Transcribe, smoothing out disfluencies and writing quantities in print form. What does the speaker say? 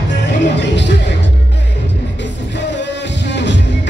Come on, shake.